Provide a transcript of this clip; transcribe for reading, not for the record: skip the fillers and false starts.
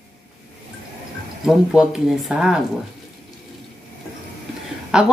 Vamos pôr aqui nessa água. Agora.